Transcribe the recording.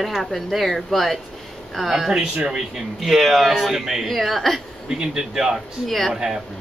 Happened there, but I'm pretty sure we can estimate. Yeah. We can deduct what happened.